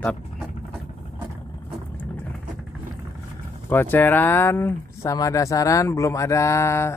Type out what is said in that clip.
Koceran sama dasaran belum ada.